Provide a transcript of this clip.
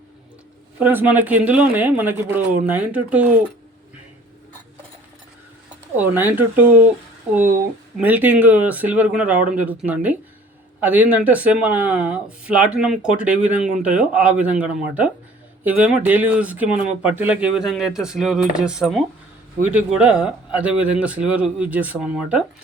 Friends, మనకి ఇందులోనే మనకి ఇప్పుడు 92 melting silver కూడా రావడం జరుగుతుందండి. అదేంటంటే సేమ్ మన ప్లాటినం కోటెడ్ ఏ విధంగా ఉంటాయో ఆ విధంగా అనమాట. ఇవేమో డైలీ యూజ్కి మనం పట్టీలకు ఏ విధంగా అయితే సిల్వర్ యూజ్ చేస్తామో వీటికి కూడా అదే విధంగా సిల్వర్ యూజ్ చేస్తాం అనమాట.